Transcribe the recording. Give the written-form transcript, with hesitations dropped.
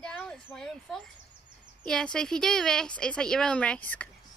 Down, it's my own fault. Yeah, so if you do this, it's at your own risk.